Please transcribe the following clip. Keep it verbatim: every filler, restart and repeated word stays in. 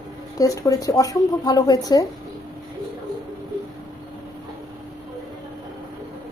Test করেছি, অসম্ভব ভালো হয়েছে।